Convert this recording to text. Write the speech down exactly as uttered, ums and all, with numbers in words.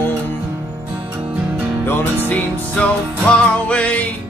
Don't it seem so far away?